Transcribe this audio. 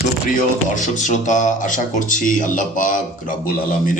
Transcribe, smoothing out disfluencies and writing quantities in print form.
সুপ্রিয় দর্শক শ্রোতা, আশা করছি আল্লাহ পাক রব্বুল আলামিনের।